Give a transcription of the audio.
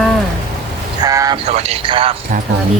ครับ สวัสดีครับ ครับผม สวัสดี